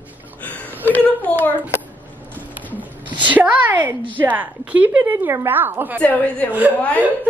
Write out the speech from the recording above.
Look at the floor. Judge, keep it in your mouth. So is it 1?